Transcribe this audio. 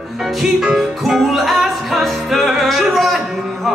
Keep cool as custard. Trying.